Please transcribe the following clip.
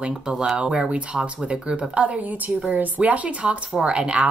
Link below, where we talked with a group of other YouTubers. We actually talked for an hour.